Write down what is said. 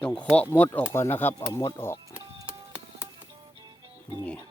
ต้องเคาะมดออกก่อนนะครับ เอามดออก นี่